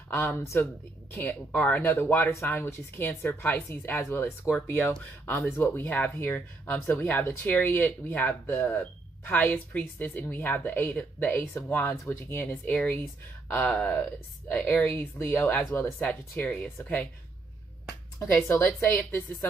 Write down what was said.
So or another water sign, which is Cancer, Pisces, as well as Scorpio, is what we have here. So we have the Chariot, we have the Pious Priestess, and we have the Ace of Wands, which again is Aries, Leo, as well as Sagittarius. Okay. Okay, so let's say if this is